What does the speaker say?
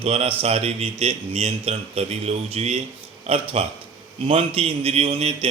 દ્વારા સારી રીતે નિયંત્રણ કરી લેવું જોઈએ, અર્થાત મનથી ઇન્દ્રિયોને.